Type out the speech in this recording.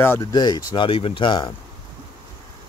Out today, it's not even time.